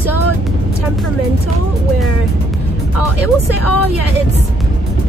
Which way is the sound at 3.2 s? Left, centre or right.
Left.